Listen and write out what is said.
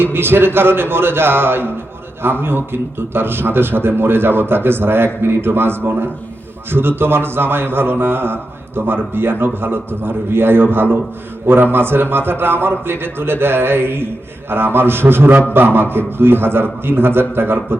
বিষের কারণে মরে যায়, আমিও কিন্তু তার সাথে সাথে মরে যাব, তাকে ছাড়া এক মিনিটও বাঁচবো না। শুধু তোমার জামাই ভালো না, তোমার বিয়ানও ভালো, তোমার বিয়াইও ভালো। ওরা মাছের মাথাটা আমার প্লেটে তুলে দেয়, আর আমার শ্বশুর আব্বা আমাকে 2000 3000 টাকার।